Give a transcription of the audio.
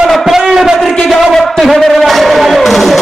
ಪಳ್ಳಿ ಬೆದರಿಕೆಗೆ ಯಾವತ್ತು ಹೆದರಲಾಗದು.